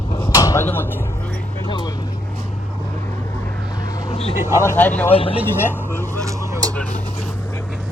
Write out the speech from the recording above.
બાજુમાં જ છે. હાલો સાહેબને ઓઇલ બદલી ગયું છે.